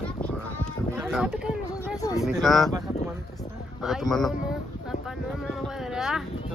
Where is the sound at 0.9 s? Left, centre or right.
Centre.